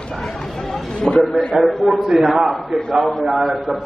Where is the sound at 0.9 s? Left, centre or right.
Centre.